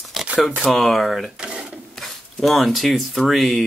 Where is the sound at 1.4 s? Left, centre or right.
Right.